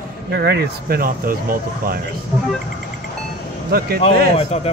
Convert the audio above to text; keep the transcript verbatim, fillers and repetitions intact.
Get ready to spin off those multipliers. Look at this. Oh, I thought that.